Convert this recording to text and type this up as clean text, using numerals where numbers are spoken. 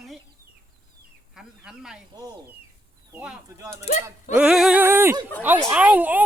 นี้ หันใหม่ โอ้ ผมสุดยอดเลย เอ้ยเอ้ยเอ้ยเอาเอาเอา